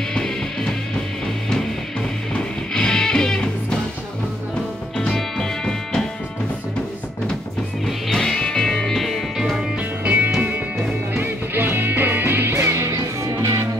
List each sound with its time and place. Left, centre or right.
0.1 s music: centre
2.3 s music: centre
4.9 s music: centre
8.1 s music: centre
10.0 s music: right